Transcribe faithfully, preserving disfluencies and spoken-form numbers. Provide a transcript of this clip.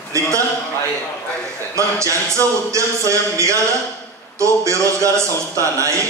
निघतं? मग ज्यांचं उद्यम स्वयं निघालं तो बेरोजगार संस्था नाही.